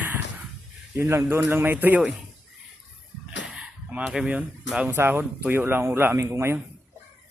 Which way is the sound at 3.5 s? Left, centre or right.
Right.